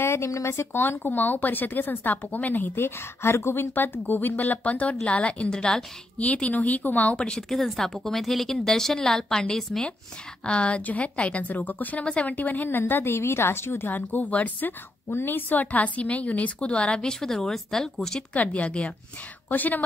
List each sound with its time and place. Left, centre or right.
0.0 s speech: left
0.8 s speech: left
3.7 s a woman's voice: left
7.2 s a woman's voice: centre
7.5 s a woman's voice: centre; by 12.4 s left
12.4 s a woman's voice: left
15.0 s a woman's voice: left; by 18.2 s centre
18.3 s a woman's voice: left
19.5 s speech: left